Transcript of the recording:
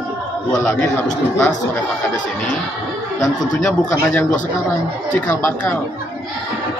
Dua lagi harus tuntas oleh Pak Kades ini, dan tentunya bukan hanya yang dua sekarang, cikal bakal.